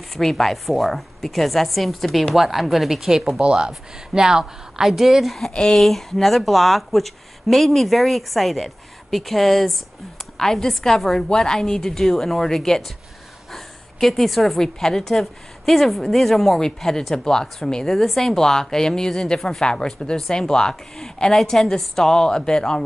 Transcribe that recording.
3x4, because that seems to be what I'm going to be capable of. Now, I did another block, which made me very excited because I've discovered what I need to do in order to get these sort of repetitive, these are more repetitive blocks for me. They're the same block. I am using different fabrics, but they're the same block. And I tend to stall a bit on